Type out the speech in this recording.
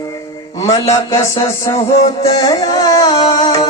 मला कसस होत.